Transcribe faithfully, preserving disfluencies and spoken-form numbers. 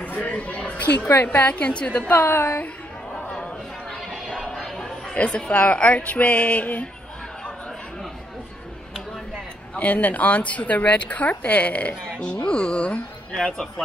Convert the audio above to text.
Peek right back into the bar. There's a flower archway. And then onto the red carpet. Ooh. Yeah, it's a